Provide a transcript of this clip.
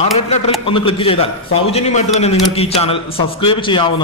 ആ റെഡ് ലെറ്ററിൽ ഒന്ന് ക്ലിക്ക് ചെയ്താൽ സൗജന്യമായിട്ട് തന്നെ നിങ്ങൾക്ക് ഈ ചാനൽ സബ്സ്ക്രൈബ് ചെയ്യാവുന്ന.